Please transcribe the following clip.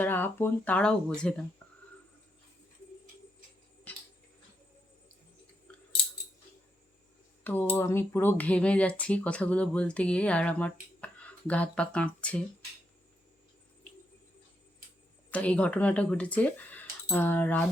যারা আপন তারাও বোঝে না। তো আমি পুরো ঘেমে যাচ্ছি কথাগুলো বলতে গিয়ে, আর আমার গা হাত পা কাঁপছে। তো এই ঘটনাটা ঘটেছে রাত।